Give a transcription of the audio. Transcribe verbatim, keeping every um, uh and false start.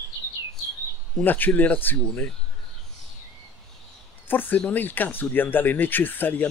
Un'accelerazione. Forse non è il caso di andare necessariamente.